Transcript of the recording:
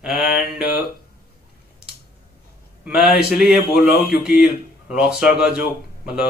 And मैं इसलिए ये बोल रहा हूँ क्योंकि रॉकस्टार का जो मतलब।